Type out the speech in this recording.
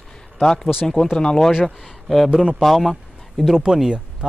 tá? Que você encontra na loja Bruno Palma Hidroponia. Tá?